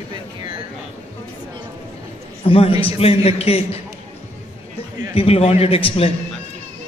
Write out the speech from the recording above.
Amma, explain the cake. People want you to explain.